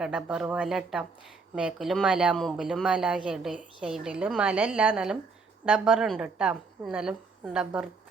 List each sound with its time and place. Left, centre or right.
0.0 s speech: centre